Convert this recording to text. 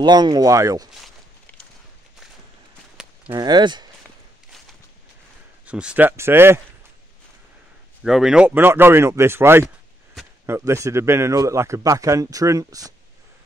Long while. There it is. Some steps here. Going up. We're not going up this way. This would have been another, like a back entrance.